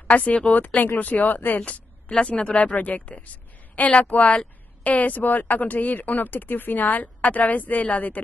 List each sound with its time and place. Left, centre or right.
0.1 s speech: left
1.6 s speech: centre